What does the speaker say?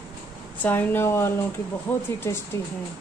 China वालों की बहुत ही टेस्टी हैं।